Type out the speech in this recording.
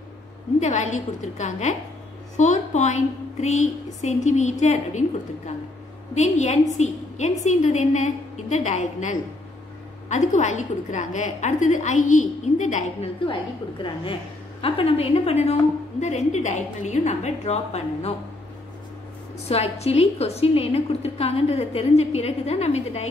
இந்த வேல்யூ கொடுத்துருக்காங்க, 4.3 சென்டிமீட்டர் அப்படின்னு கொடுத்துருக்காங்க. தென் என்சி, என்சின்றது என்ன? இந்த டயக்னல், அதுக்கு வேல்யூ கொடுக்குறாங்க. அடுத்தது ஐஇ, இந்த டயக்னலுக்கு வேல்யூ கொடுக்குறாங்க. அப்போ நம்ம என்ன பண்ணணும்? இந்த ரெண்டு டயக்னலையும் நம்ம ட்ரா பண்ணணும். ஸோ ஆக்சுவலி கொஸ்டின்ல என்ன கொடுத்துருக்காங்கன்றதை தெரிஞ்ச பிறகு தான் நம்ம இந்த